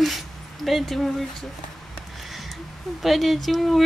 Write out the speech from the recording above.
Parece um urso. Parece um